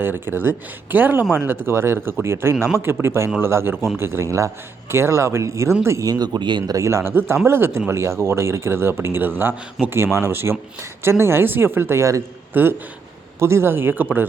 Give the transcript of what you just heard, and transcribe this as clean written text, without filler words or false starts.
இருக்கிறது. கேரள மாநிலத்துக்கு வர இருக்கக்கூடிய ட்ரெயின் நமக்கு எப்படி பயனுள்ளதாக இருக்கும்னு கேட்குறீங்களா? கேரளாவில் இருந்து இயங்கக்கூடிய இந்த ரயிலானது தமிழகத்தின் வழியாக ஓட இருக்கிறது அப்படிங்கிறது தான் முக்கியமான விஷயம். சென்னை ICFல் தயாரித்து புதிதாக இயக்கப்பட.